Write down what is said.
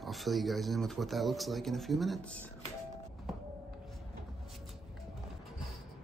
I'll fill you guys in with what that looks like in a few minutes.